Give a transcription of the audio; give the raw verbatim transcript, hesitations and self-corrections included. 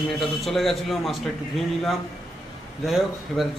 মেয়েটা তো চলে গেছিলো, মাছটা একটু ধুয়ে নিলাম। যাই হোক, এবার।